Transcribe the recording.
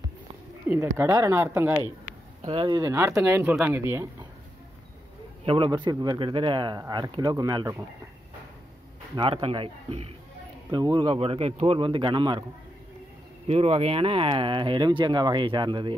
இந்த கடார நார்த்தங்காய், அதாவது இது நார்த்தங்காயின்னு சொல்கிறாங்க. இது எவ்வளோ பெருசு இருக்குது பேர், கிட்டத்தட்ட அரை கிலோவுக்கு மேலே இருக்கும் நார்த்தங்காய். இப்போ ஊறுகாய் போடுறதுக்கு தோல் வந்து கனமாக இருக்கும். இது ஒரு வகையான எலுமிச்சங்காய் வகையை சார்ந்தது.